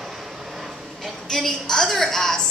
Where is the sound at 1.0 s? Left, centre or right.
Centre.